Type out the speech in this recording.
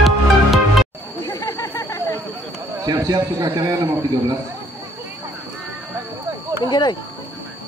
Siap-siap Sukakarya nomor 13. Pinggir deh.